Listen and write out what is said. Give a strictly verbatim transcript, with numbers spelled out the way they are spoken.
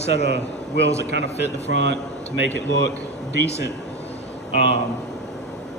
Set of wheels that kind of fit the front to make it look decent. Um,